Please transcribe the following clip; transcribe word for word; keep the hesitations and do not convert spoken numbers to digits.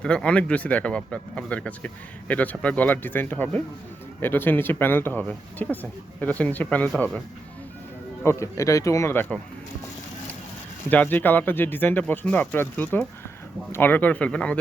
অনেক ড্রেসই দেখাবো আপনার আপনাদের কাছে। এটা হচ্ছে আপনার গলার ডিজাইনটা হবে, এটা হচ্ছে নিচে প্যানেলটা হবে, ঠিক আছে? এটা হচ্ছে নিচে প্যানেলটা হবে। ওকে, এটা একটু ওনার দেখো। যার যে কালারটা, যে ডিজাইনটা পছন্দ, আপনারা দ্রুত অর্ডার করে ফেলবেন আমাদের।